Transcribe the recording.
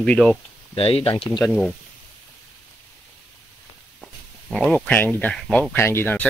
Video để đăng trên kênh nguồn. Mỗi một hàng gì nè, mỗi một hàng gì là sẽ.